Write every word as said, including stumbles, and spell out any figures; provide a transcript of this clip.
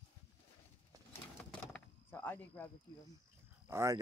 So I did grab a few of them. All right.